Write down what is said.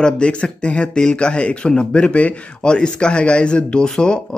आप देख सकते हैं तेल का है 190 रुपये और इसका है गाइज 200।